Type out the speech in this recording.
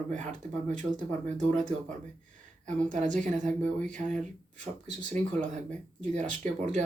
হাঁটতে পারবে, চলতে পারবে, দৌড়াতেও পারবে এবং তারা যেখানে থাকবে ওইখানের সব কিছু শৃঙ্খলা থাকবে। যদি রাষ্ট্রীয় পর্যায়ে।